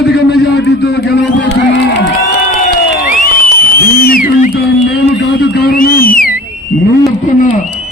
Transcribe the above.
అధిక మెజార్టీతో గెలవబోతున్నాం. దీనికంతా మేము కాదు కారణం, నువ్వు చెప్తున్నా.